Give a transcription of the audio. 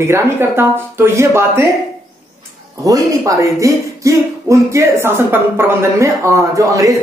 निगरानी करता। तो ये बातें हो ही नहीं पा रही थी कि उनके शासन प्रबंधन में जो अंग्रेज।